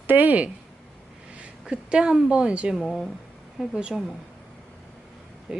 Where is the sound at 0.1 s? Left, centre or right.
Right.